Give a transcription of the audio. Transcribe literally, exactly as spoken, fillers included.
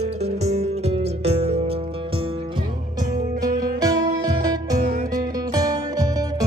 (no speech)